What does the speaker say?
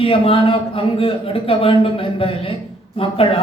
முக்கியமான பங்கு எடுக்க வேண்டும் என்பதிலே மக்கள்.